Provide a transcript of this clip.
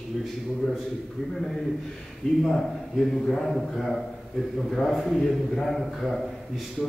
Leksikografskih primjena ili ima jednu granu ka etnografiji, jednu granu ka istoriji.